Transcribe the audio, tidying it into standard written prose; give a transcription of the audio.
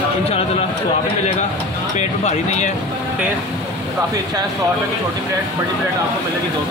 इंशाअल्लाह ताला स्वाद भी मिलेगा, पेट में भारी नहीं है, टेस्ट काफ़ी अच्छा है। 100 रुपये की छोटी प्लेट, बड़ी प्लेट आपको मिलेगी 200।